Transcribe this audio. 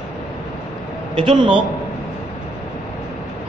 এজন্য।